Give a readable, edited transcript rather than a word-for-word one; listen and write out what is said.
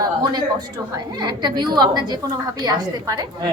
মনে কষ্ট হয়। হ্যাঁ, একটা ভিউ আপনার যে কোনোভাবেই আসতে পারে।